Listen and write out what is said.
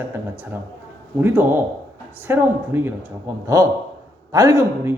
했던 것처럼 우리도 새로운 분위기로 조금 더 밝은 분위기.